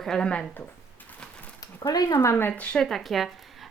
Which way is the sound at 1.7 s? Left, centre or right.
Left.